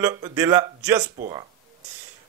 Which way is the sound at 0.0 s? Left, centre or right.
Centre.